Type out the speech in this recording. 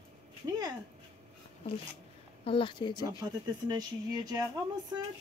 Niye? Allah diyecek. Lan patatesine şey yiyeceği mısır?